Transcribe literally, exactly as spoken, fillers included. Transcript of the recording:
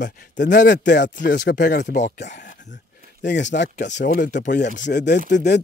Den här är inte ätlig, jag ska pengarna tillbaka. Det är ingen snack alltså, jag håller inte på jämt. Det är inte, det är.